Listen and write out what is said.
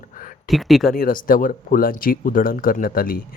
ठिकठिकाणी रस्त्यावर फुलांची उधळण करण्यात आली.